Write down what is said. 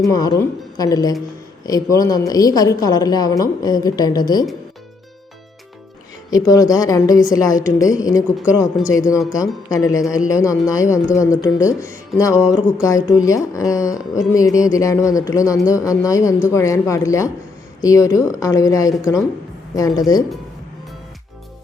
മാറും. കണ്ടില്ലേ? ഇപ്പോൾ ഈ ഒരു കളറിലാവണം കിട്ടേണ്ടത്. ഇപ്പോൾ ഇതാ 2 വിസിലായിട്ടുണ്ട്. ഇനി കുക്കർ ഓപ്പൺ ചെയ്ത് നോക്കാം. കണ്ടില്ലേ, എല്ലാം നന്നായി വെന്ത് വന്നിട്ടുണ്ട്. എന്നാൽ ഓവർ കുക്കായിട്ടുമില്ല, ഒരു മീഡിയം ഇതിലാണ് വന്നിട്ടുള്ളത്. നന്നായി വെന്ത് കുഴയാൻ പാടില്ല. ഈ ഒരു അളവിലായിരിക്കണം വേണ്ടത്.